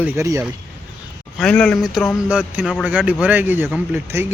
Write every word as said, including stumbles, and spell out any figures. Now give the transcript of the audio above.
ખાલી કરી આવી. ફાઇનલી મિત્રો, અમદાવાદથી આપણે ગાડી ભરાઈ ગઈ છે, કમ્પ્લીટ થઈ ગઈ.